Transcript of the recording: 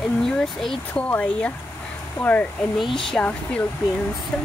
In USA toy or in Asia, Philippines.